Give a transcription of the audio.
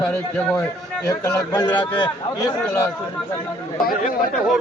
તારીખ જે હોય 1 કલાક બંધ રાખે, 1 કલાક.